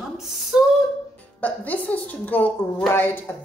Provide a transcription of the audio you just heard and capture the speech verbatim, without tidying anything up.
Jumpsuit. But this has to go right at